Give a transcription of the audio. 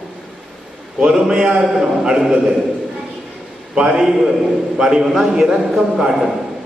பொறுமையா இருக்கணும். அடுத்தது பரிவு. பரிவுனா இரக்கம் காட்டணும்.